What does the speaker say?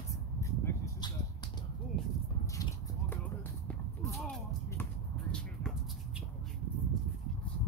Actually, shoot that. Boom. All good, all good. Oh, shoot.